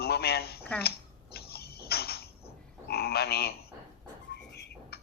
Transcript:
บ่แม่น ค่ะ บ้านนี้